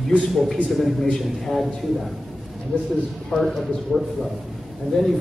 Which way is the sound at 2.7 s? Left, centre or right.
Left.